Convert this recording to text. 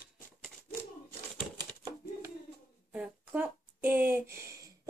Ecco, e.